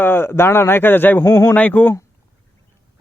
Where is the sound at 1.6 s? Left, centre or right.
Left.